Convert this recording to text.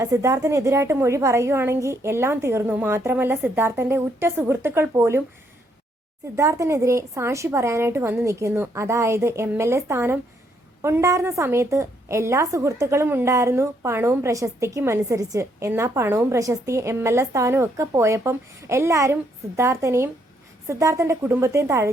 സിദ്ധാർത്ഥനെതിരായിട്ട് മൊഴി പറയുകയാണെങ്കിൽ എല്ലാം തീർന്നു. മാത്രമല്ല, സിദ്ധാർത്ഥന്റെ ഉറ്റ സുഹൃത്തുക്കൾ പോലും സിദ്ധാർത്ഥനെതിരെ സാക്ഷി പറയാനായിട്ട് വന്നു നിൽക്കുന്നു. അതായത് MLA സ്ഥാനം ഉണ്ടായിരുന്ന സമയത്ത് എല്ലാ സുഹൃത്തുക്കളും ഉണ്ടായിരുന്നു, പണവും പ്രശസ്തിക്കും അനുസരിച്ച്. എന്നാൽ പണവും പ്രശസ്തിയും MLA സ്ഥാനവും ഒക്കെ പോയപ്പം എല്ലാവരും സിദ്ധാർത്ഥനെയും സിദ്ധാർത്ഥന്റെ കുടുംബത്തെയും.